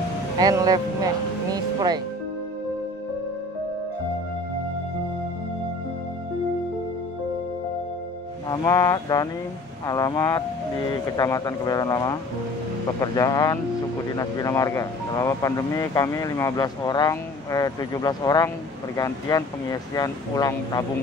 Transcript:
And left knee sprain. Nama Dani, alamat di Kecamatan Kebayoran Lama, pekerjaan Suku Dinas Bina Marga. Selama pandemi kami 15 orang, 17 orang bergantian pengisian ulang tabung.